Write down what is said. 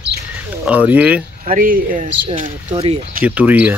और ये हरी तोरी है। ये तुरी है।